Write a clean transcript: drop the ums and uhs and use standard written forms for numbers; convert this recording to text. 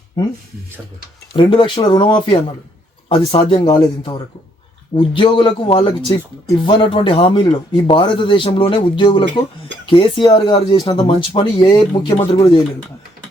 2 లక్షల రుణమాఫీ అన్నాడు, అది సాధ్యం కాలేదు ఇంతవరకు. ఉద్యోగులకు వాళ్ళకి ఇవ్వనటువంటి హామీలు ఈ భారతదేశంలోనే ఉద్యోగులకు కేసీఆర్ గారు చేసినంత మంచి పని ఏ ముఖ్యమంత్రి కూడా చేయలేదు.